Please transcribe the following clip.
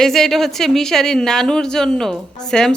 এই যে এটা হচ্ছে মিশারির নানুর জন্য।